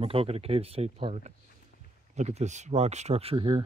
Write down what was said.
Maquoketa Cave State Park. Look at this rock structure here.